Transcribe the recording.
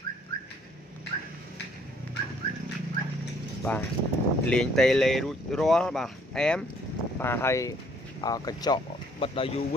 បាទលាងតេលេរួចរាល់បាទអែមបាទហើយកញ្ចក់បិទដោយ UV។